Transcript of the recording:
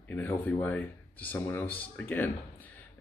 in a healthy way to someone else again.